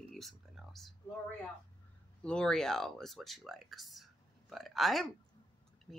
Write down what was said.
Use something else. L'Oreal. L'Oreal is what she likes. But I mean,